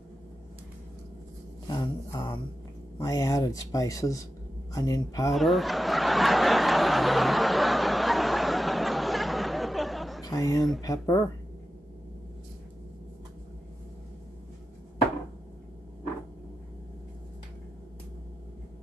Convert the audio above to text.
And my added spices, onion powder, cayenne pepper,